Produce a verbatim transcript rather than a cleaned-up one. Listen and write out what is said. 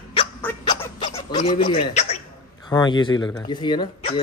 और ये भी लिया है। हाँ ये सही लग रहा है। ये सही है ना ये।